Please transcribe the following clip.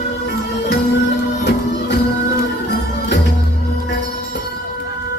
(no speech)